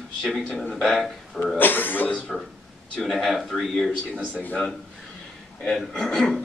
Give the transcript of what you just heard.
Chivington in the back for putting with us for 2.5, 3 years getting this thing done. And